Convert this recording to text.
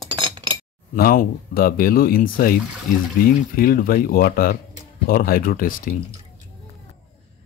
Now the bellow inside is being filled by water for hydrotesting.